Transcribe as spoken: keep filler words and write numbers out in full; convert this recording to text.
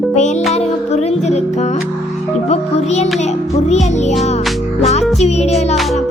இப்போ எல்லாருக்கும் புரிஞ்சிருக்கான். இப்போ புரியல, புரியலையா? லாஸ்ட் வீடியோவில் வரேன்.